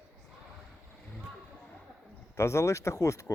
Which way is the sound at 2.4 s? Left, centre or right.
Left.